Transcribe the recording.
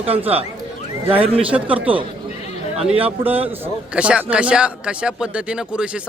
लोकांचा जाहीर निषेध करतो आणि यापुढं कशा कशा कशा पद्धतीनं कुरेशी.